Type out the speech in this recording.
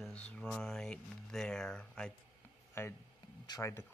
Is right there. I tried to.